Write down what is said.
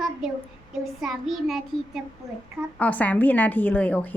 ครับเดี๋ยว 3 วินาทีจะเปิดครับ อ๋อ 3 วินาทีเลย โอเค